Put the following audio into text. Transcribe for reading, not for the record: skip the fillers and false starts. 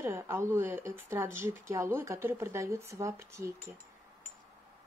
Алоэ экстракт жидкий алоэ, который продается в аптеке.